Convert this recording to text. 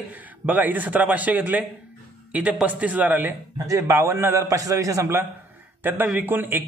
बघा, इथे 17,500 घेतले, इथे 35,000 आले, म्हणजे 52,500चा विषय संपला. त्यातनं विकून.